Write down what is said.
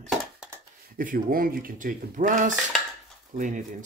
If you want, you can take the brush, clean it in.